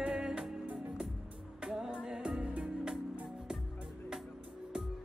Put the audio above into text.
연애.